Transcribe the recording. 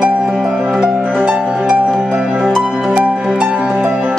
(no speech)